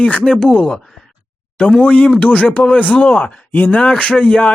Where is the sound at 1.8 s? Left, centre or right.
Left.